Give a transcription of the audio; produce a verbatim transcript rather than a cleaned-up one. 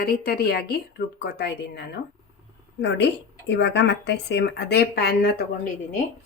ತರಿ ತರಿಯಾಗಿ ರುಬ್ಕೋತಾ ಇದ್ದೀನಿ ನಾನು. ನೋಡಿ, ಇವಾಗ ಮತ್ತೆ ಸೇಮ್ ಅದೇ ಪ್ಯಾನ್ನ ತೊಗೊಂಡಿದ್ದೀನಿ.